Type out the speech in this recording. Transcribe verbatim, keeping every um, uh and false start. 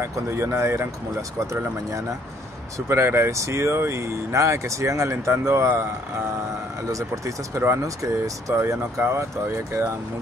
Cuando yo nadé eran como las cuatro de la mañana. Súper agradecido y nada, que sigan alentando a, a, a los deportistas peruanos, que esto todavía no acaba, todavía queda mucho.